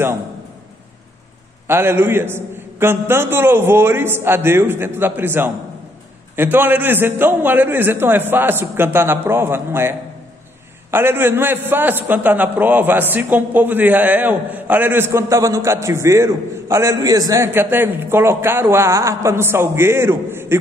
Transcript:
Aleluias. Cantando louvores a Deus dentro da prisão. Então, aleluias, então é fácil cantar na prova? Não é. Aleluia, não é fácil cantar na prova, assim como o povo de Israel, aleluia, quando estava no cativeiro, aleluia, né, que até colocaram a harpa no salgueiro e